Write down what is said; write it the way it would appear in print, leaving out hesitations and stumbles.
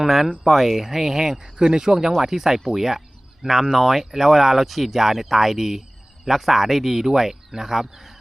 นั้นปล่อยให้แห้ง คือในช่วงจังหวะที่ใส่ปุ๋ยอะน้ำน้อย แล้วเวลาเราฉีดยาเนี่ยตายดี รักษาได้ดีด้วยนะครับ